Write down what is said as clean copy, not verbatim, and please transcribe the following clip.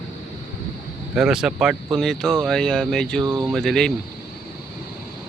Pero sa part po nito ay medyo madilim.